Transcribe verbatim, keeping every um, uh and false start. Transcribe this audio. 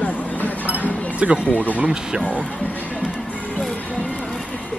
这个火怎么那么小？